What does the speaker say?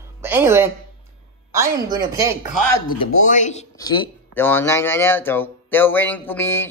But anyway, I am going to play COD with the boys. See, they're online right now, so they're waiting for me.